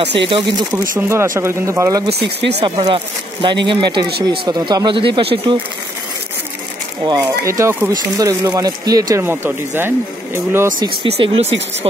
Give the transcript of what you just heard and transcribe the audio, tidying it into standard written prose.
আছে, এটাও কিন্তু খুবই সুন্দর, আশা করি কিন্তু ভালো লাগবে। 6 পিস আপনারা ডাইনিং এ ম্যাটের হিসেবে ইউজ করতে পারেন। তো আমরা যদি এই পাশে একটু, ওয়াও, এটাও খুবই সুন্দর। এগুলো মানে প্লেটের মতো ডিজাইন, এগুলো 6 পিস, এগুলো 6 পিস।